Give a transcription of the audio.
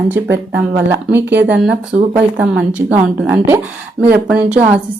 పెట్టడం వల్ల మీకు ఏదన్నా శుభ ఫలితం మంచిగా ఉంటుంది. అంటే మీరు ఎప్పటి నుంచో.